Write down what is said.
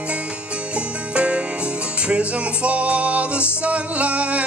A prism for the sunlight.